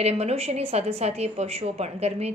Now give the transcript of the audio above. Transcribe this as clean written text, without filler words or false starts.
ત્યારે મનુષ્યની સાથે સાથે પશુઓ પણ ગરમી.